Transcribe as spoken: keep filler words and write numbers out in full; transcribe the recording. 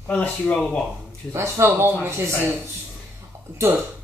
Unless you roll a one, which is Let's roll one, which is a dud.